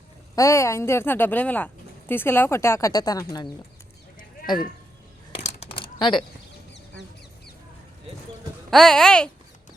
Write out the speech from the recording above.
ఏ ఆయన తిడుతున్నా, డబ్బులేమిలా తీసుకెళ్ళావు, కట్టేస్తాను అంటున్నాడు. అది అడే. ఏయ్ ఏయ్.